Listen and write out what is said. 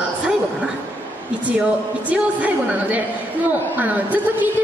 最後かな、一応最後なので、もうずっと聴いて。